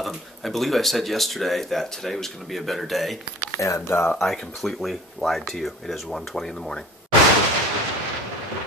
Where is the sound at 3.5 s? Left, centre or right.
Left.